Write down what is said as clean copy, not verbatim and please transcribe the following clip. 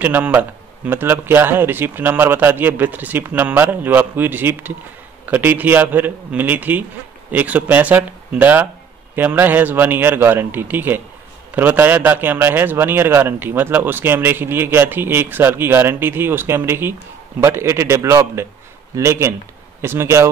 Number मतलब क्या है, रिसिप्ट नंबर बता दिया, with receipt number जो आपकी रिसिप्ट कटी थी या फिर मिली थी 165। The camera has 1 year guarantee, ठीक है। फिर बताया the camera has 1 year guarantee, मतलब उस कैमरे के लिए क्या थी, 1 साल की गारंटी थी उस कैमरे की। But it developed, लेकिन इसमें क्या हो।